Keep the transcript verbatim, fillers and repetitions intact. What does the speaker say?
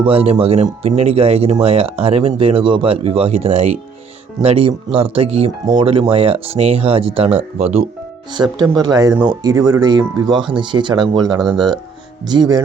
ഗോപാലിന്റെ മകനും പിന്നണി ഗായകനുമായ അരവിന്ദ് വേണുഗോപാൽ വിവാഹിതനായി. നടിയും നർത്തകിയും മോഡലുമായ സ്നേഹ അജിത്താണ് വധു. സെപ്റ്റംബറിലായിരുന്നു ഇരുവരുടെയും വിവാഹ നിശ്ചയ ചടങ്ങുകൾ നടന്നത്. ജി. വേണു.